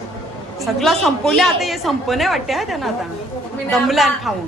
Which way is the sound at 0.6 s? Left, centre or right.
Centre.